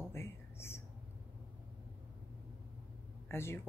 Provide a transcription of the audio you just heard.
Always. As you